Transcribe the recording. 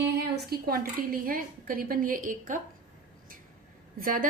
हैं उसकी क्वांटिटी ली है करीबन ये 1 कप। ज़्यादा।